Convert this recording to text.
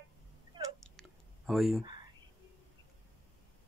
How are you?